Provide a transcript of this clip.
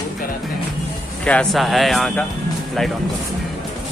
कैसा है यहाँ का। लाइट ऑन करो।